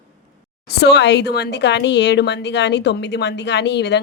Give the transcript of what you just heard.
So 5 మంది కానీ, 7 మంది కానీ, 9 మంది కానీ ఈ విధంగా.